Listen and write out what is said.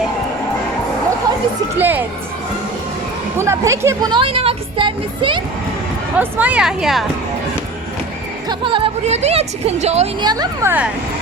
Motor bisiklet. Peki bunu oynamak ister misin? Osman Yahya. Kafalara vuruyordun ya çıkınca, oynayalım mı?